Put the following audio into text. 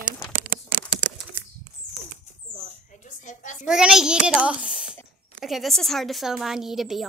We're gonna yeet it off. Okay, this is hard to film and yeet to be